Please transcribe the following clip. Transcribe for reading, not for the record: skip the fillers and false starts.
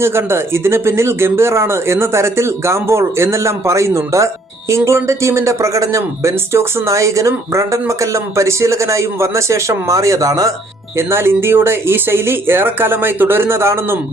കണ്ട് ഇതിന് പിന്നിൽ ഗംഭീറാണ് എന്ന തരത്തിൽ ഗാംബോൾ എന്നെല്ലാം പറയുന്നുണ്ട്. ഇംഗ്ലണ്ട് ടീമിന്റെ പ്രകടനം ബെൻ സ്റ്റോക്സ് നായകനും ബ്രണ്ടൻ മക്കല്ലം പരിശീലകനായും വന്ന ശേഷം മാറിയതാണ്. എന്നാൽ ഇന്ത്യയുടെ ഈ ശൈലി ഏറെക്കാലമായി തുടരുന്നതാണെന്നും